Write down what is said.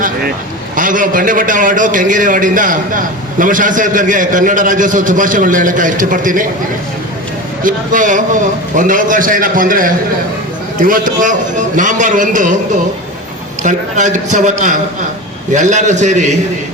ಹಾಗೂ ಬಂಡೆಬಟ್ಟ ವಾರ್ಡು, ಕೆಂಗೇರಿ ವಾರ್ಡಿಂದ ನಮ್ಮ ಶಾಸಕರಿಗೆ ಕನ್ನಡ ರಾಜ್ಯೋತ್ಸವ ಶುಭಾಶಯಗಳನ್ನ ಹೇಳಕ್ಕೆ ಇಷ್ಟಪಡ್ತೀನಿ. ಎಲ್ಲರಿಗೂ ಒಂದು ಅವಕಾಶ ಏನಪ್ಪ ಅಂದ್ರೆ, ಇವತ್ತು ನವೆಂಬರ್ 1 ಕನ್ನಡ ರಾಜ್ಯೋತ್ಸವನ ಎಲ್ಲರೂ ಸೇರಿ.